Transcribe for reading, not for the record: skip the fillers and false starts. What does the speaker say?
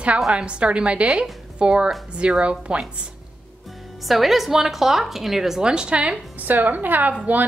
How I'm starting my day for 0 points. So it is 1 o'clock and it is lunchtime. So I'm gonna have one